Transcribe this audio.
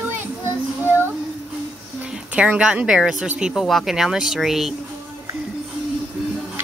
Taryn got embarrassed. There's people walking down the street.